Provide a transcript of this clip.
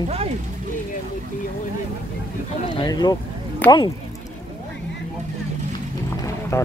ไอ้ลูกป้อง